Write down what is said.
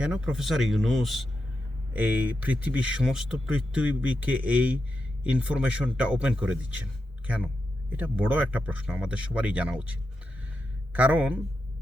কেন প্রফেসর ইউনূস এই পৃথিবীর সমস্ত পৃথিবীকে এই ইনফরমেশনটা ওপেন করে দিচ্ছেন কেন? এটা বড় একটা প্রশ্ন, আমাদের সবারই জানা উচিত। কারণ